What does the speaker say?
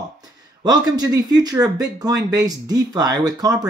Welcome to the future of Bitcoin-based DeFi with comprehensive